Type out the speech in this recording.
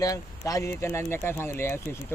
काल येयले तेन्ना ताका सांगलें अशें अशें.